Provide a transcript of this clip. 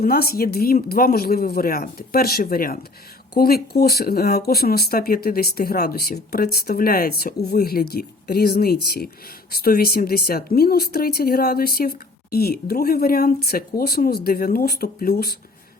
У нас є два можливі варіанти. Перший варіант, коли косинус 150 градусів представляється у вигляді різниці 180 мінус 30 градусів, і другий варіант – це косинус 90 плюс